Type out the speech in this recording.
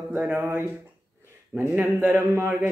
ായി മന്നന്തരം വാഴ്ക.